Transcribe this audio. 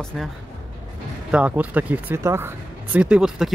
Так, вот в таких цветах. Цветы вот в таких.